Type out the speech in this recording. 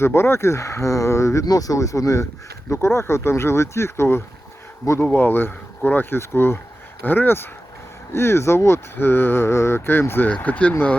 Бараки, відносились вони до Курахова, там жили ті, хто будували Курахівську ГРЕС і завод КМЗ, котельна.